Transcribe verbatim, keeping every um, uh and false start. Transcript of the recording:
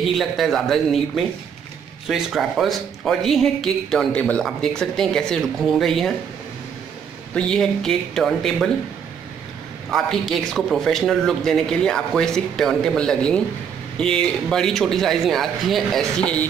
यही लगता है ज़्यादा नीड में। सो स्क्रैपर्स और ये है cake turn table, आप देख सकते हैं कैसे घूम रही है। तो ये है cake turn table. आपकी केक्स को प्रोफेशनल लुक देने के लिए आपको ऐसी टर्न टेबल लगेगी। ये बड़ी छोटी साइज़ में आती है, ऐसी है ये।